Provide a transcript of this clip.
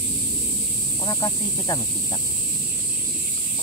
お腹空いてたの、ちびたくん。